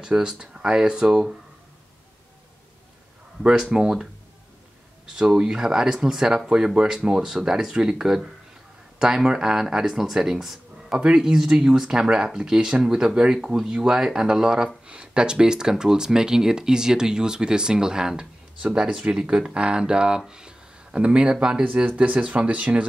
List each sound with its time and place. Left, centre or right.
0.0 s speech: centre
3.7 s speech: centre
21.6 s speech: right